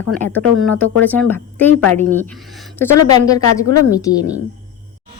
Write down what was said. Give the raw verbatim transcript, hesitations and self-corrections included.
এখন এতটা উন্নত করেছে আমি ভাবতেই পারিনি। তো চলো ব্যাংকের কাজগুলো মিটিয়ে নিই।